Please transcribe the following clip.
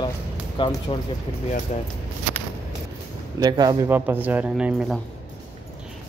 काम छोड़ के फिर भी आता है। देखा, अभी वापस जा रहे हैं, नहीं मिला।